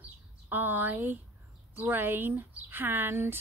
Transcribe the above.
Eye, brain, hand.